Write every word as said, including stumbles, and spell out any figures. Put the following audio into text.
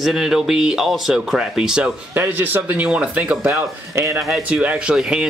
then it'll be also crappy. So that is just something you want to think about, and I had to actually hand